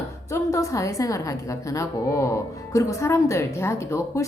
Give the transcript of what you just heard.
좀 더 사회생활을 하기가 편하고 그리고 사람들 대하기도 훨씬.